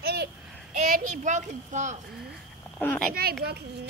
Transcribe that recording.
And he broke his bone. Oh my! He broke his